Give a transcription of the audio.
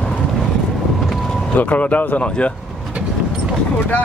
Got crocodiles or not here? Crocodile.